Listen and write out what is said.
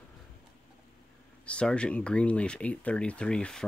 Sergeant Greenleaf 833.